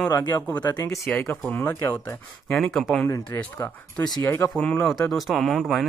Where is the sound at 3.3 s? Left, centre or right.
Left.